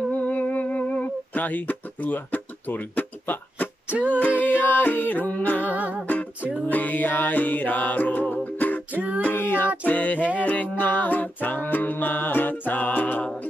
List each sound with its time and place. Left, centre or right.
0.1 s humming: left
3.9 s a sound: right
4.3 s music: left
5.7 s music: right
6.7 s music: left
9.2 s child singing: left
9.8 s music: left